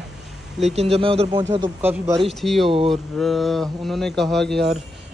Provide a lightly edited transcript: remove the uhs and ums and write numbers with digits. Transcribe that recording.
लेकिन जब मैं उधर पहुंचा तो काफ़ी बारिश थी और उन्होंने कहा कि यार।